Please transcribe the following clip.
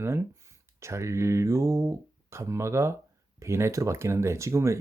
잔류 감마가 베이나이트로 바뀌는데 지금은